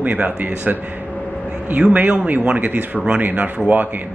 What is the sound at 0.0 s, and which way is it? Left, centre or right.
A man's voice, right.